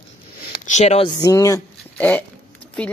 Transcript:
Cheirosinha. É.